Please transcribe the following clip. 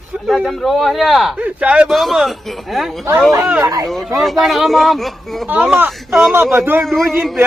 એટલે તમે રોવો હર્યા? સાહેબ, આમાં. હે? શું પણ આમ આમ? આમાં બધો ડોજીને.